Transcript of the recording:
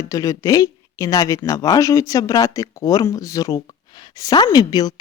До людей і навіть наважуються брати корм з рук. Самі білки.